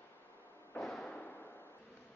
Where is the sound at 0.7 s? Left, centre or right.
Left.